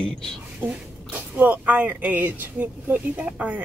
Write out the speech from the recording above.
Ooh. Well, Iron Age. We go eat at Iron.